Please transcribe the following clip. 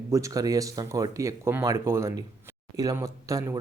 బుజ్జి curry చేస్తున్నాం కాబట్టి ఎక్కువ మాడిపోదండి. ఇలా మొత్తాన్ని కూడా.